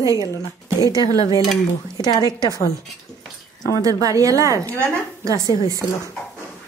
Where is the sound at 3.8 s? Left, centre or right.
Right.